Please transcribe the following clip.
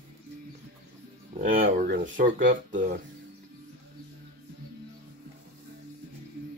Now we're going to soak up the